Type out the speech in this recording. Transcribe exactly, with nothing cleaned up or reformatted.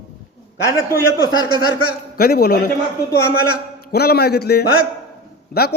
काय ना तो येतो सारखं सारखं. कधी बोलवलं? पैसे मागतो तो आम्हाला. कुणाला मागितले? मग. दाखवा.